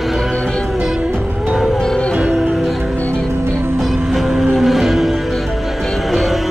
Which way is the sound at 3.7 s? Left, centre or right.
Centre.